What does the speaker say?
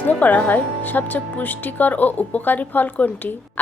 করা হয়, সবচেয়ে পুষ্টিকর ও উপকারী ফল কোনটি?